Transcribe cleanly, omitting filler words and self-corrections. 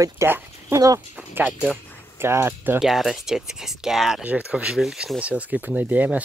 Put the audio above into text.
Nu, ką tu? Ką tu? Geras ciuckas, geras. Žiūrėk, koks žvilgsnis jos, kaip jinai dėmesio.